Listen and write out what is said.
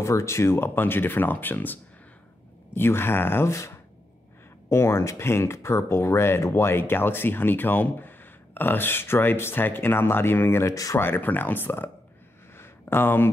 Over to a bunch of different options. You have orange, pink, purple, red, white, galaxy honeycomb, stripes tech, and I'm not even gonna try to pronounce that.